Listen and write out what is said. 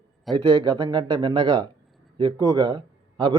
అయితే గతం కంటే మిన్నగా ఎక్కువగా.